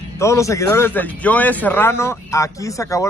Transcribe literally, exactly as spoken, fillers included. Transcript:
Todos los seguidores del Joe Serrano, aquí se acabó.